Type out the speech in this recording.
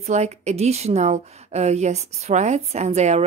It's like additional yes, threads, and they are